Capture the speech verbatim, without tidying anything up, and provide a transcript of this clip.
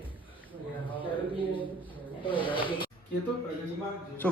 કે તો.